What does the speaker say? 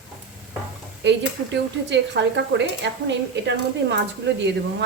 এই যে ফুটে উঠেছে হালকা করে, এখন এটার মধ্যে মাছগুলো দিয়ে দেবো।